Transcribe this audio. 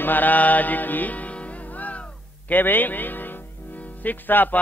महाराज की। के भाई शिक्षा।